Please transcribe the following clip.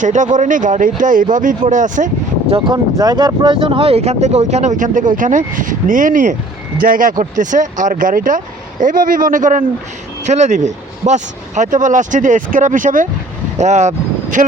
সেটা করেনি, গাড়িটা এভাবেই পড়ে আছে। যখন জায়গার প্রয়োজন হয় এখান থেকে ওইখানে, ওইখান থেকে ওইখানে নিয়ে নিয়ে জায়গা করতেছে, আর গাড়িটা এইভাবেই মনে করেন ফেলে দিবে, বাস হয়তো বা লাস্টে দিয়ে স্ক্র্যাপ হিসাবে ফেলে।